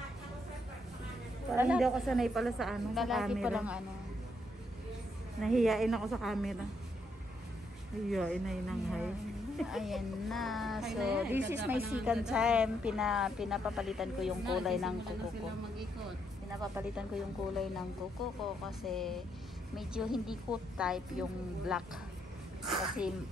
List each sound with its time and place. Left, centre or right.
1.6 s a woman's voice: centre
5.4 s a woman's voice: centre
8.1 s a woman's voice: centre
11.3 s speech: right
11.6 s a woman's voice: centre
16.7 s a woman's voice: centre
22.7 s a woman's voice: centre